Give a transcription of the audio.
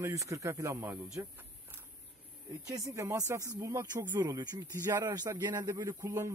140'a falan mal olacak. Kesinlikle masrafsız bulmak çok zor oluyor. Çünkü ticari araçlar genelde böyle kullanılıyor.